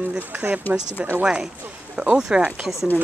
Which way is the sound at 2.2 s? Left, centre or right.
Centre.